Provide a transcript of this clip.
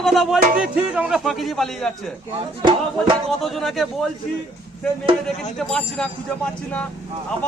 কথা বলছি, ঠিক আমাকে ফাঁকি দিয়ে পালিয়ে যাচ্ছে। আবার বলছে কতজনাকে বলছি, সে মেয়ে দেখে দিতে পারছি না, খুঁজে পাচ্ছি না। আবার।